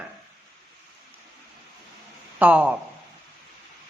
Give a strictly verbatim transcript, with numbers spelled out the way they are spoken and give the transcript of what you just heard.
ตอบ